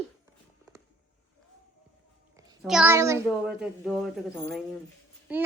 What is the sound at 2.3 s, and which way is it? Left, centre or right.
A child's voice, centre.